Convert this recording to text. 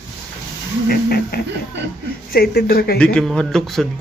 Excited ra kay Di kay mahadlok sad.